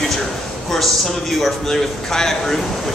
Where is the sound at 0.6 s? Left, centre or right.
Centre.